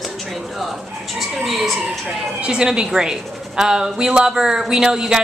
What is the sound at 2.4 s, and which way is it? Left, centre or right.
A woman's voice, centre.